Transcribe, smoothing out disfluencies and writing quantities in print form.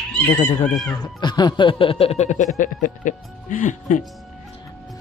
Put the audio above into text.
देखो देखो देखो।